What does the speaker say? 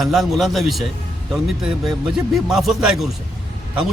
लहान मुलांचा विषय, त्यामुळे मी ते म्हणजे मी माफच नाही करू शकत. थांबू.